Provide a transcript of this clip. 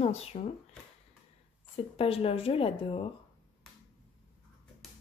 Dimension. Cette page-là, je l'adore.